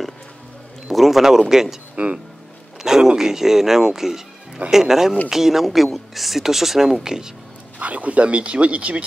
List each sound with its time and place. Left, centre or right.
0.8 s a man's voice: centre
2.0 s speech: right
2.8 s a man's voice: centre
7.8 s speech: right